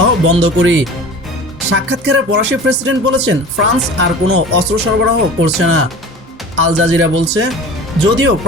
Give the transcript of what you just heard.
বন্ধ করি। সাক্ষাৎকারে ফরাসি প্রেসিডেন্ট বলেছেন, ফ্রান্স আর কোনো অস্ত্র সরবরাহ করছে না। আল জাজিরা বলছে, যদিও